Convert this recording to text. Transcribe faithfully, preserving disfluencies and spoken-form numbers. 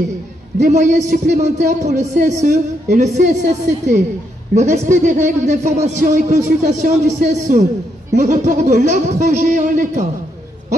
Des moyens supplémentaires pour le C S E et le C S S C T, le respect des règles d'information et consultation du C S E, le report de leur projet en l'état.